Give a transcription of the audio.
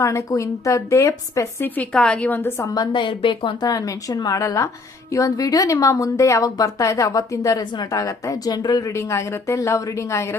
ಕಾರಣಕ್ಕೂ ಇಂಥದ್ದೇ ಸ್ಪೆಸಿಫಿಕ್ ಆಗಿ ಒಂದು ಸಂಬಂಧ ಇರಬೇಕು ಅಂತ ನಾನು ಮೆನ್ಷನ್ ಮಾಡಲ್ಲ. ಈ ಒಂದು ವಿಡಿಯೋ ನಿಮ್ಮ ಮುಂದೆ ಯಾವಾಗ ಬರ್ತಾ ಇದೆ ಅವತ್ತಿಂದ ರೆಸೊನೇಟ್ ಆಗುತ್ತೆ. ಜನರಲ್ ರೀಡಿಂಗ್ ಆಗಿರುತ್ತೆ, ಲವ್ ರೀಡಿಂಗ್ ಆಗಿರುತ್ತೆ.